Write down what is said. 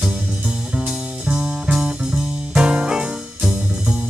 (no speech)